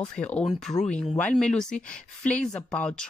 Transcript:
Of her own brewing while Melusi flails about.